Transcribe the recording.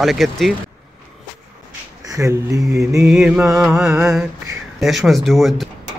على قدي. خليني معك. ليش مسدود؟